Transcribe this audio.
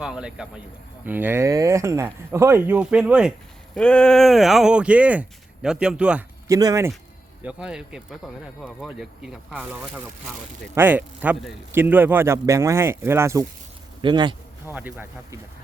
พ่อก็เลยกลับมาอยู่กับพ่อ เออน่ะโอ้ยอยู่เป็นเว้ยเออเอาโอเค เดี๋ยวเตรียมตัวกินด้วยไหมนี่ เดี๋ยวค่อยเก็บไว้ก่อนก็ได้พ่อเพราะเดี๋ยวกินกับข้าวเราก็ทำกับข้าวกันเสร็จ ไม่ครับ จะได้ กินด้วยพ่อจะแบ่งไว้ให้ เวลาสุกหรือไง ทอดดีกว่าชอบกินแบบ